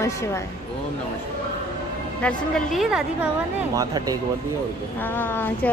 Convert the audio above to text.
शिवाय। ओम नमः शिवाय। दर्शन कर लिए दादी बाबा ने? माथा टेकवा दिया और क्या। हाँ।